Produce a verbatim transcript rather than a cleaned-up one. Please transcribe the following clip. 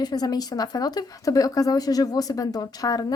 Gdybyśmy zamienić to na fenotyp, to by okazało się, że włosy będą czarne.